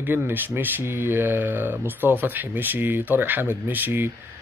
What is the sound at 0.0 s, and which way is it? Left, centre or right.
Speech, right.